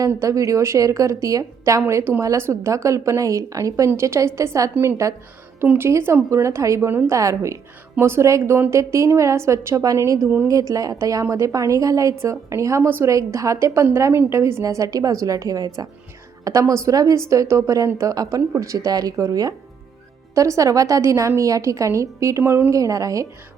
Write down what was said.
Video share करते, त्यामुळे तुम्हालासुद्धा कल्पना येईल आणि 45 ते 7 मिनिटात तुमचीही संपूर्ण थाळी बनवून तयार होईल. मसुरा एक 2 ते 3 वेळा स्वच्छ पाण्याने धुवून घेतला आहे. आता यामध्ये पाणी घालायचं आणि हा मसुरा एक 10 ते 15 मिनटं भिजण्यासाठी बाजूला ठेवायचा. आता मसुरा भिजतोय तोपर्यंत आपण पुढची तयारी करूया. तर सर्वात आधी ना मी या ठिकाणी पीठ मळून घेणार आहे.